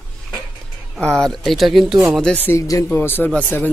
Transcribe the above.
আর এটা কিন্তু আমাদের 6 জেন প্রসেসর বা 7।